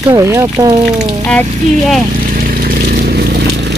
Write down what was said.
Cười bồ. À chị.